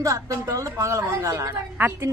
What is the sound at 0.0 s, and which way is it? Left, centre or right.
A woman's voice, right.